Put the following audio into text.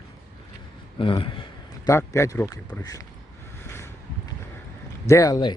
Так, 5 років пройшло. Де алея?